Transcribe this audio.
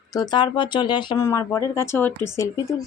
তো তারপর চলে আসলাম আমার বরের কাছে, ও একটু সেলফি তুলছে।